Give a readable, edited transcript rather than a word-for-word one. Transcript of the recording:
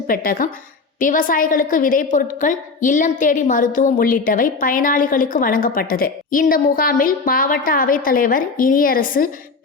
பெட்டகம், விவசாயிகளுக்கு விதை பொருட்கள், இல்லம் தேடி மருத்துவம் உள்ளிட்டவை பயனாளிகளுக்கு வழங்கப்பட்டது. இந்த முகாமில் மாவட்ட அவைத் தலைவர் இனியரசு,